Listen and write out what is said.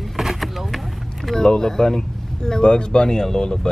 Lola? Lola Bunny. Lola Bugs Bunny and Lola Bunny.